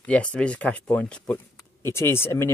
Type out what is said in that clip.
Yes, there is a Cashpoint, but it is a